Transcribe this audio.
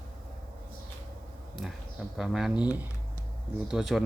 นะประมาณนี้ ดูตัวชน